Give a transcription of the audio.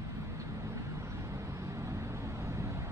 (no speech)